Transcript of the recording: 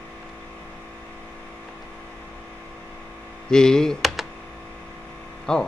Oh,